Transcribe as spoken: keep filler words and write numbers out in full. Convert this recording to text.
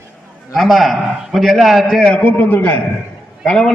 ஆமா, கொஞ்சம் எல்லாம் சே- கூப்பிட்டு வந்துருங்க. கணவன்.